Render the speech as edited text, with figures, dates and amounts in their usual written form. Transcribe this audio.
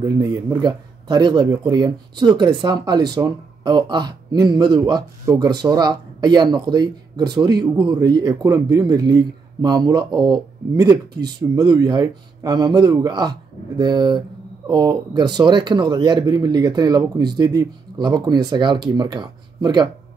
Dhalinayeen. Marka taariikhda bay qorayaan. Sidoo kale Sam Allison oo ah nin madow ah oo garsoore ah ayaa noqday garsoorihii ugu horreeyey ee kulan Premier League maamula oo midabkiisu madow yahay ama madowga ah oo garsoore ka noqda ciyaar Premier League tan iyo 2008-dii, 2009-kii. Marka.